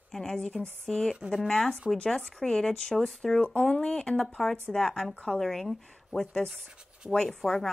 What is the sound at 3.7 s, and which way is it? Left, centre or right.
Speech, centre.